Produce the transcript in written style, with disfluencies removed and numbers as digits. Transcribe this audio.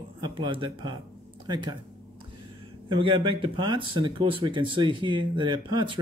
Upload that part. Okay. And we go back to parts, and of course we can see here that our parts